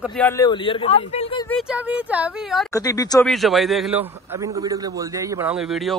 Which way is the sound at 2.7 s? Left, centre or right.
Centre.